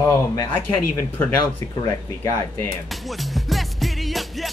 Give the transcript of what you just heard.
Oh man, I can't even pronounce it correctly. God damn. Let's giddy up, yeah.